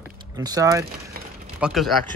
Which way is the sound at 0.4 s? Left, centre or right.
Centre.